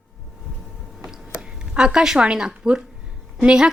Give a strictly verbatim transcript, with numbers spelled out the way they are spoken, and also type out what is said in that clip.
Akashvani Nagpur. Neha.